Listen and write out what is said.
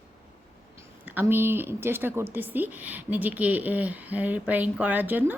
আমি চেষ্টা করতেছি নিজেকে রিপেয়ারিং করার জন্য।